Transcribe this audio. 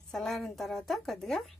చల్లారిన తర్వాత కొద్దిగా.